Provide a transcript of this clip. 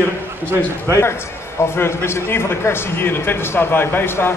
Zijn ze bij, of tenminste een van de karts die hier in de tent staat waar ik bij sta.